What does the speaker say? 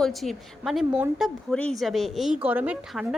বলছি, মানে মনটা ভরেই যাবে এই গরমে ঠান্ডা।